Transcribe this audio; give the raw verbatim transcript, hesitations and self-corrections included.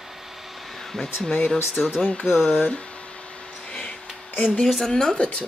My tomatoes still doing good. And there's another tomato.